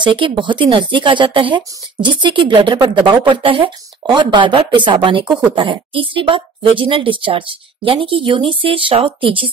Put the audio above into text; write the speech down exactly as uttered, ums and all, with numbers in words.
के बहुत ही नजदीक आ जाता है, जिससे कि ब्लैडर पर दबाव पड़ता है और बार बार पेशाब आने को होता है। तीसरी बात, वेजिनल डिस्चार्ज, यानी कि योनि से स्राव तेजी।